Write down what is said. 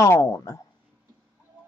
On.